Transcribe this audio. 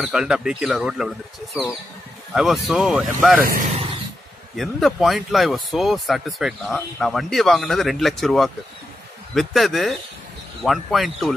கழண்டு அப்படியே கீழே ரோட்ல விழுந்துருச்சு. So I was so embarrassed. எந்த பாயிண்ட்ல I was so சாட்டிஸ்ஃபைட்னா, நான் வண்டியை வாங்கினது 2 லட்சம் ரூபாக்கு, வித்தது 1.2.